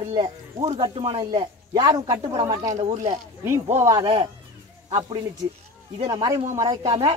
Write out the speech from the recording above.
இல்ல, ஊர் கட்டுமானம் இல்ல, யாரும் கட்டுப்பட மாட்டேன் அந்த ஊர்ல, நீ போவாத அப்படின்னுச்சு. இதை நான் மறைமுகம் மறைக்காம.